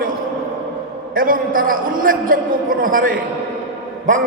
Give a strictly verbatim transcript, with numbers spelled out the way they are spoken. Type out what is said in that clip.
এবং তারা উল্লেখযোগ্য কোনো হারে।